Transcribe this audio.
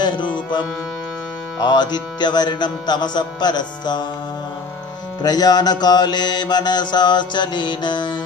रूपम् आदित्यवर्णं तमसः परस्तात्। प्रयाणकाले मनसा चलेन।